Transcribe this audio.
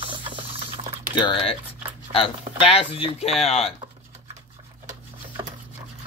Stir it as fast as you can.